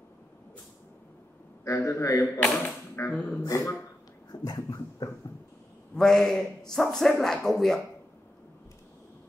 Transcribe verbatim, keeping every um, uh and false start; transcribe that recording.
Dạ thưa thầy em có đang Ừ. Về sắp xếp lại công việc.